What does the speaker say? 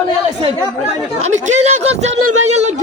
আমি কি না করছি আপনার ভাইয়ের লোক?